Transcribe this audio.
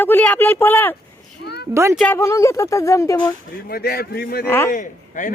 कुली आपल्याला पला दोन चार बनवून घेतलं तर जमते मग. फ्री मध्ये आहे, फ्री मध्ये. हा?